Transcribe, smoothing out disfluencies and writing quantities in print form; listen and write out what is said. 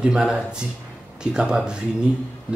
De maladi ki kapab vini.